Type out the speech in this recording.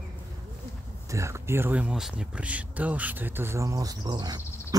Так, первый мост не прочитал, что это за мост был.